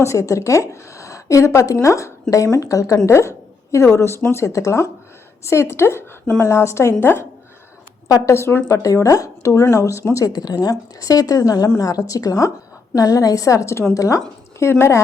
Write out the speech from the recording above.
சேர்த்துருக்கேன். இது பார்த்திங்கன்னா டைமண்ட் கல்கண்டு, இது ஒரு ஸ்பூன் சேர்த்துக்கலாம். சேர்த்துட்டு நம்ம லாஸ்ட்டாக இந்த பட்டை சுருள் பட்டையோட தூள் நான் ஒரு ஸ்பூன் சேர்த்துக்கிறேங்க. சேர்த்து இது நல்லா நம்ம அரைச்சிக்கலாம். நல்லா நைஸாக அரைச்சிட்டு வந்துடலாம். இது மாதிரி.